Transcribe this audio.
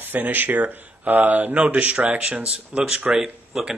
Finish here. No distractions. Looks great. Looking.